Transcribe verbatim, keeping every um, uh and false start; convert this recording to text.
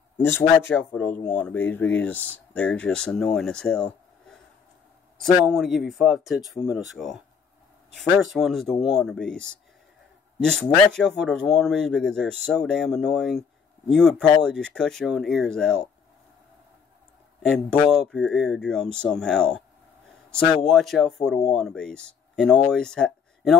Just watch out for those wannabes because they're just annoying as hell. So I want to give you five tips for middle school. First one is the wannabes. Just watch out for those wannabes because they're so damn annoying. You would probably just cut your own ears out and blow up your eardrums somehow. So watch out for the wannabes and always ha- and